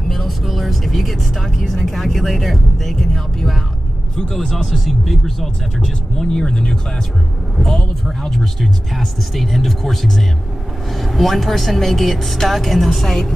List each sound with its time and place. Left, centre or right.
0.1 s speech: centre
4.6 s speech: centre
5.8 s speech: centre